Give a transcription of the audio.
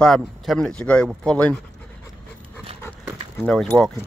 5, 10 minutes ago he was pulling, and now he's walking.